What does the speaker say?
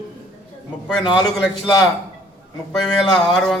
34,30,600.